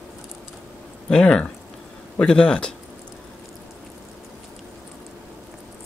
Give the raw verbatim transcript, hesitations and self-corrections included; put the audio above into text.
There. Look at that.